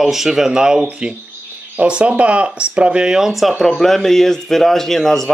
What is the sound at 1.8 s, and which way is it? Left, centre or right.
A man's voice, right.